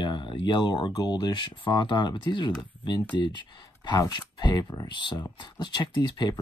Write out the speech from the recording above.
yellow or goldish font on it, but these are the vintage pouch papers. So let's check these papers.